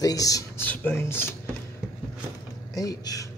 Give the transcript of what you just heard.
These spoons each.